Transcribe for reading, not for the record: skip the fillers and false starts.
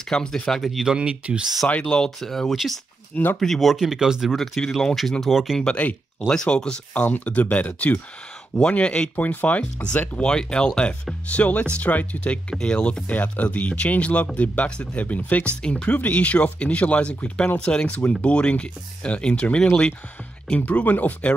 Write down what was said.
Comes the fact that you don't need to sideload, which is not really working because the root activity launch is not working, but hey, let's focus on the beta 2. One UI 8.5 ZYLF. So let's try to take a look at the changelog, the bugs that have been fixed, improve the issue of initializing quick panel settings when booting intermittently, improvement of error.